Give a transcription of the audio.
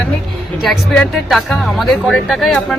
নেই। ট্যাক্স পেয়ারদের টাকা, আমাদের করের টাকাই আপনারা।